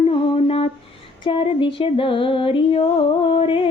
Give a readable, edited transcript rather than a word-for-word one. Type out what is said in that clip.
નાથ, ચાર દિશે દરિયો રે.